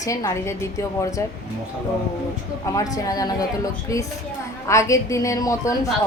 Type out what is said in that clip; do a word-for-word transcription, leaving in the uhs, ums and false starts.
নারীদের দ্বিতীয় পর্যায়। তো আমার চেনা জানা যত লোক, প্লিজ আগের দিনের মতন।